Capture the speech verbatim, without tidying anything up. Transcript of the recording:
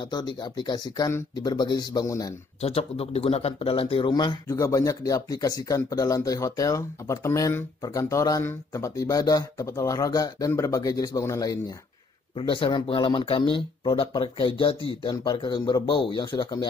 Atau diaplikasikan di berbagai jenis bangunan. Cocok untuk digunakan pada lantai rumah, juga banyak diaplikasikan pada lantai hotel, apartemen, perkantoran, tempat ibadah, tempat olahraga, dan berbagai jenis bangunan lainnya. Berdasarkan pengalaman kami, produk parket kayu jati dan parket kayu merbau yang sudah kami